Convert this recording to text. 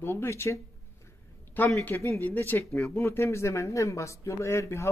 Olduğu için tam yüke bindiğinde çekmiyor. Bunu temizlemenin en basit yolu, eğer bir hava